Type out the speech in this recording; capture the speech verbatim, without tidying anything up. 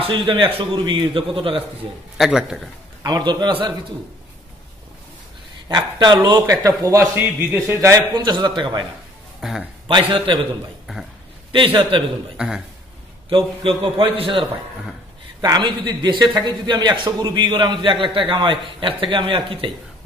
মাসে যদি আমি একশো গরু বিক্রি করি, তো কত টাকা আসতেছে? এক লাখ টাকা। আমার দরকার আছে আর কিছু? একটা লোক, একটা প্রবাসী বিদেশে যায় পঞ্চাশ হাজার টাকা পায় না, হ্যাঁ, বাইশ হাজার টাকা বেতন পায়, হ্যাঁ, তেইশ হাজার টাকা বেতন পায়, হ্যাঁ, কেউ কেউ কেউ পঁয়ত্রিশ হাজার পায়। হ্যাঁ। তা আমি যদি দেশে থাকি, যদি আমি একশো গরু বিক্রি করে আমি যদি এক লাখ টাকা কামাই, এর থেকে আমি আর কি চাই?